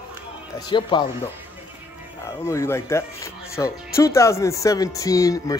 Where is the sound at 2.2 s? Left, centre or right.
Centre.